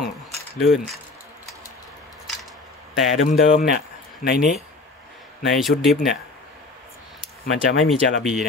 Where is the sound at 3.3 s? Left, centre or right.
Left.